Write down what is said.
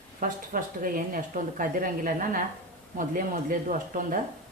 ಫಸ್ಟ್ಗೆ ಎಣ್ಣೆ ಅಷ್ಟೊಂದು ಕದಿರಂಗಿಲ್ಲ. ನಾನು ಮೊದಲೇದು ಅಷ್ಟೊಂದು.